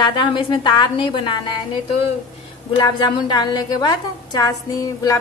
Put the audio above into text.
ज़्यादा हमें इसमें तार नहीं बनाना है, नहीं तो गुलाब जामुन डालने के बाद चाशनी गुलाब।